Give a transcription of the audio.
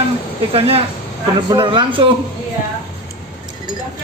Ikannya benar-benar langsung. Iya.